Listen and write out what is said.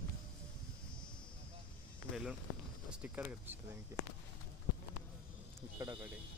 Balloon sticker కనిపిస్తుంది దీనికి. ఇక్కడ ఒకటి.